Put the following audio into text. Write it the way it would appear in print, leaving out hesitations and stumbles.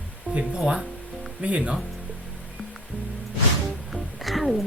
เห็นเปล่าวะ ไม่เห็นเนาะ ข้าวอยู่